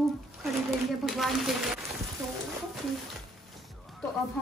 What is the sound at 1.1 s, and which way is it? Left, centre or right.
Speech, centre.